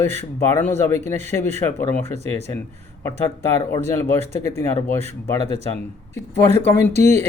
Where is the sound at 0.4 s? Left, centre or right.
Centre.